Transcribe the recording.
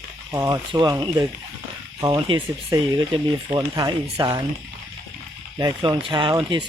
พอช่วงดึก ของวันที่ 14 ก็จะมีฝนทางอีสาน และช่วงเช้าวันที่